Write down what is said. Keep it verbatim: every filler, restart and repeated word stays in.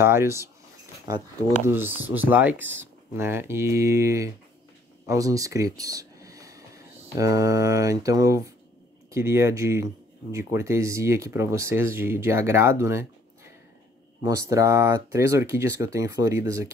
A todos os likes, né, e aos inscritos. Uh, então eu queria de, de cortesia aqui para vocês, de, de agrado, né, mostrar três orquídeas que eu tenho floridas aqui.